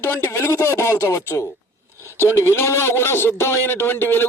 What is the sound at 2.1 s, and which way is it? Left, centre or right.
A man's voice, left.